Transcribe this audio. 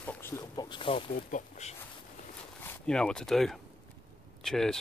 Box, little box, cardboard box. You know what to do. Cheers.